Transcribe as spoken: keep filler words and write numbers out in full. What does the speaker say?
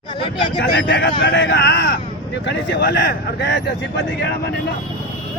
ಗಲಾಟೆ ಆಗೋದ್ ಬೇಡ ಈಗ. ನೀವು ಕಳಿಸಿ ಓಲೆ ಅವ್ರಿಗೆ, ಸಿಬ್ಬಂದಿಗೆ ಹೇಳಮ್ಮ ನೀನು.